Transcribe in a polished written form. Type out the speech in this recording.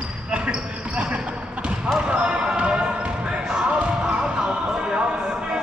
打到脑壳比较。